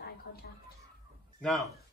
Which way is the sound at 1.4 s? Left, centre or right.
Centre.